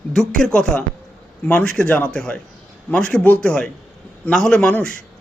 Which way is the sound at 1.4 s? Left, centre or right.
Centre.